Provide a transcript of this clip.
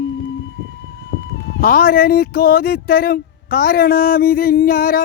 ആരെനിക്കോതിത്തരും കാരണമിതിന്നാര.